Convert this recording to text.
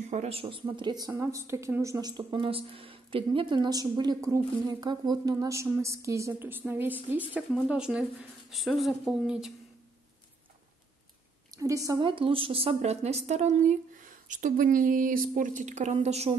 Хорошо смотреться. Нам все-таки нужно, чтобы у нас предметы наши были крупные, как вот на нашем эскизе. То есть на весь листик мы должны все заполнить. Рисовать лучше с обратной стороны, чтобы не испортить карандашом.